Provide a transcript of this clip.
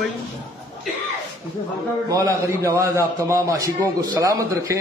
मौला गरीब नवाज आप तमाम आशिकों को सलामत रखें।